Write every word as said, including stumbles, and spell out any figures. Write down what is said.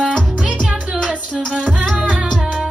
We got the rest of our lives.